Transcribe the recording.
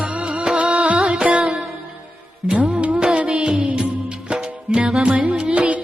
మాట నవ్వవే నవమల్లి.